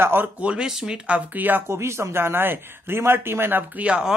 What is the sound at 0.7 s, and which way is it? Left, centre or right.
Speech, centre.